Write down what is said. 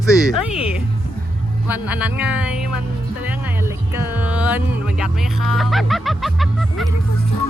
เอ้ย มันอันนั้นไง มันจะเรียกไงอันเล็กเกิน มันยัดไม่เข้า อุ้ยทุกคน